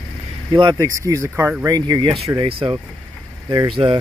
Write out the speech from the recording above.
You'll have to excuse the cart. It rained here yesterday, so there's